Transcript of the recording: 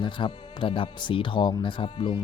นะครับ ประดับสีทองนะครับลง